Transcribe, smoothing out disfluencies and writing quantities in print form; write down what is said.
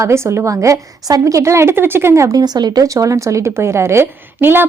சொல்லுவாங்க. சர்டிபிகேட் எல்லாம் எடுத்து வச்சுக்கோங்க அப்படின்னு சொல்லிட்டு சோழன் சொல்லிட்டு போயிறாரு. நிலா.